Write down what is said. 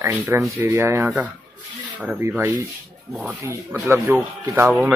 Entrance area है यहाँ का। और अभी भाई बहुत ही मतलब जो किताबों में।